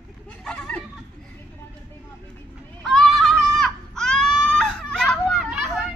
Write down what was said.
क्या हुआ? क्या हुआ?